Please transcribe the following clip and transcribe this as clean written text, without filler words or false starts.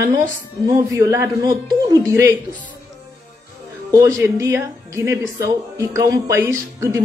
Anos no violadu no tudu direitus. Hoje em dia, Guiné-Bissau i ka un país ku